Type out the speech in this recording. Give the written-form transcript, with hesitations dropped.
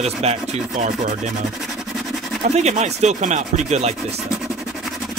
Us back too far for our demo. I think it might still come out pretty good like this though.